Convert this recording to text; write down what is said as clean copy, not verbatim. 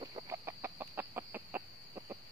(no speech)